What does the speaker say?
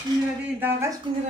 Bin lira değil, daha kaç bin lira.